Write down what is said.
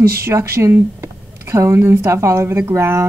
Construction cones and stuff all over the ground.